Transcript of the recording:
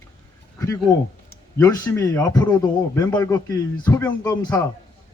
그리고 열심히 앞으로도 맨발 걷기 소변 검사.